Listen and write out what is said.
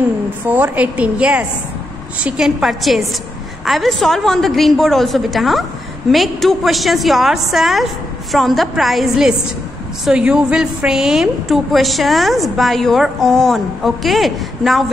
418. Yes, she can purchase. I will solve on the green board also, beta. Huh? Make two questions yourself from the price list. So you will frame two questions by your own. Okay. Now.